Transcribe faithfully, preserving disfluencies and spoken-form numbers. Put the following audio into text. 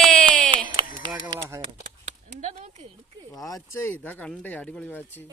ജസാക്കല്ലാഹ് ഖൈർ. എന്താ നോക്ക്, എടുക്ക്. വാച്ച് ഇതാ കണ്ടേ, അടിപൊളി വാച്ച്.